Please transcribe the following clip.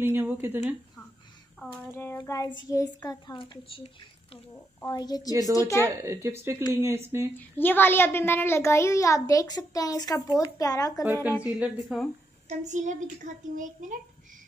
ली हैं, वो किधर है? हाँ, और गाइस ये इसका था कुछ और ये दो चिपस्टिक ली है इसने। ये वाली अभी मैंने लगाई हुई, आप देख सकते हैं, इसका बहुत प्यारा कलर है। कंसीलर दिखाओ। कंसीलर भी दिखाती हूँ, एक मिनट।